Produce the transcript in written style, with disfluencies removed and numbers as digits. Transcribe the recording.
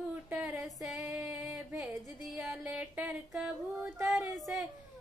से, भेज दिया लेटर कबूतर से।